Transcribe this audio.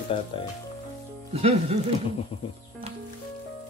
Tatay.